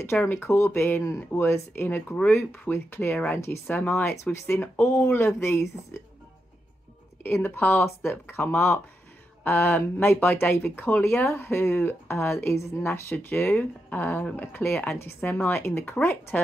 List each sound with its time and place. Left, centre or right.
0.3 s speech: left
1.0 s speech: left
1.4 s speech: left
3.3 s speech: left
3.7 s speech: left
4.2 s speech: left
7.2 s speech: left
13.1 s speech: left
15.2 s speech: left
15.5 s speech: left